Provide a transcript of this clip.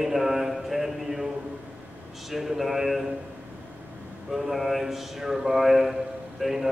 Kadmiel, Shebaniah, Bunni, Sherebiah, Bani,